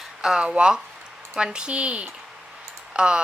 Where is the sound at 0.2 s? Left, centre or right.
Centre.